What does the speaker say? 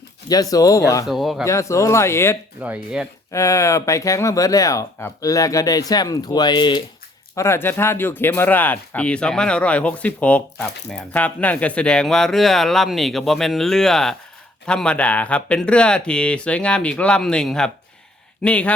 ยโสบ่ ยโสครับ ยโสร้อยเอ็ด ร้อยเอ็ด เออไปแข่งมาเบิดแล้ว ครับ และก็ได้แชมป์ถ้วยพระราชทานอยู่เขมราช ครับ ปี 2566 ครับแม่น ครับนั่นก็แสดงว่าเรือลำนี้ก็บ่แม่นเรือธรรมดาครับ เป็นเรือที่สวยงามอีกลำหนึ่งครับ นี่ครับ